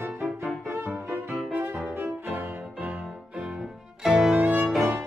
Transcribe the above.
(no speech)